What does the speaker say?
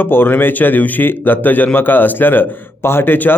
पौर्णिमेच्या दिवशी दत्तजन्मकाळ असल्यानं पहाटेच्या.